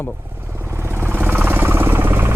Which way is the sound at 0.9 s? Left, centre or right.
Right.